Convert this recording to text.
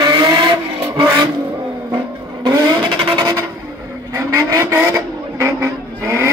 (no speech)